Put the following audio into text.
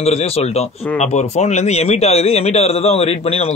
சொல்லிட்டோம். அப்போ ஒரு போன்ல இருந்து எமிட் ஆகுது, எமிட் ஆகுறத தான் அவங்க ரீட் பண்ணி நமக்கு.